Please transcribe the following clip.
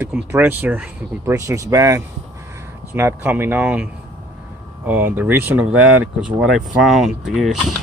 The compressor's bad. It's not coming on. The reason of that, because what I found is